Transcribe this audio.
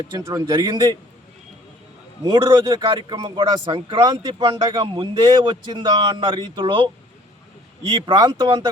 చర్చించడం జరిగింది. 3 రోజుల కార్యక్రమం కూడా సంక్రాంతి పండగ ముందే వచ్చిందా అన్న రీతిలో ఈ ప్రాంతం అంతా.